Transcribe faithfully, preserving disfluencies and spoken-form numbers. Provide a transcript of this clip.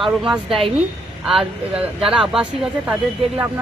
বারো মাস দেয়নি। আর যারা আবাসিক আছে তাদের দেখলে আপনার।